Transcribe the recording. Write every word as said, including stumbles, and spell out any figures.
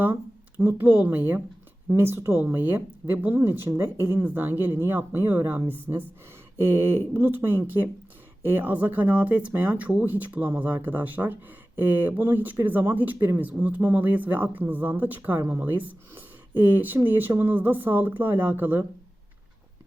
Mutlu olmayı, mesut olmayı ve bunun için de elinizden geleni yapmayı öğrenmişsiniz. Ee, unutmayın ki e, aza kanaat etmeyen çoğu hiç bulamaz arkadaşlar. E, bunu hiçbir zaman hiçbirimiz unutmamalıyız ve aklımızdan da çıkarmamalıyız. E, şimdi yaşamınızda sağlıkla alakalı